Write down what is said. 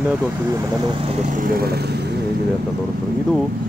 ತೋರಿಸಿದ್ವಿ, ಮೊನ್ನೆನೂ ಒಂದಷ್ಟು ವಿಡಿಯೋಗಳನ್ನ ತೋರಿಸಿದ್ವಿ, ಹೇಗಿದೆ ಅಂತ ತೋರಿಸ್ತೀವಿ. ಇದು.